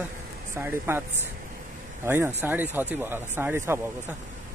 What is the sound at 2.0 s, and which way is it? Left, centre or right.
Speech, centre.